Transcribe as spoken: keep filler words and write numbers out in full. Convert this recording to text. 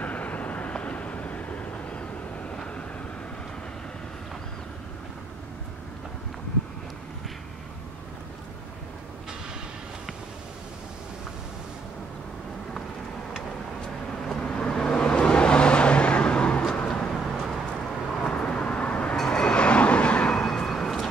(no speech)